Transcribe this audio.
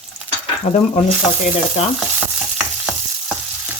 അതും ഒന്ന് സോട്ട് ചെയ്തെടുക്കാം.